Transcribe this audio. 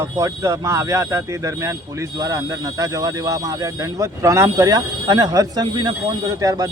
કોર્ટમાં આવ્યા હતા તે દરમિયાન પોલીસ દ્વારા અંદર નતા જવા દેવામાં આવ્યા. દંડવત પ્રણામ કર્યા અને હર્ષ સંઘવીને ફોન કર્યો, ત્યારબાદ.